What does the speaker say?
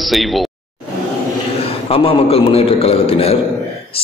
செய்வோம். அம்மா மக்கள் முன்னேற்றக் கழகத்தினர்.